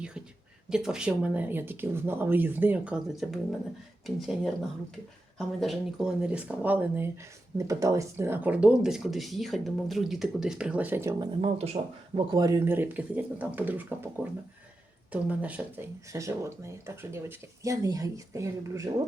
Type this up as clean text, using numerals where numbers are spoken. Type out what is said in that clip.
Їхати. Дід вообще в мене, я тільки узнала, виїзний, оказується, бо він у мене пенсіонер на групі. А ми навіть ніколи не ризикували, не питалися на кордон десь кудись їхати. Думаю, вдруг діти кудись пригласять, а в мене мало то, що в акваріумі рибки сидять, ну там подружка покорме. То в мене ще цей, ще животне є. Так що, дівчатки, я не егоїстка, я люблю животних.